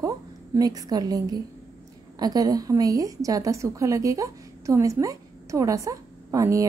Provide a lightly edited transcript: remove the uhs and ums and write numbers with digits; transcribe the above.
को मिक्स कर लेंगे। अगर हमें ये ज़्यादा सूखा लगेगा तो हम इसमें थोड़ा सा पानी।